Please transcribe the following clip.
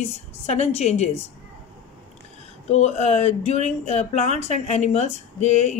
Sudden changes. तो during plants and animals they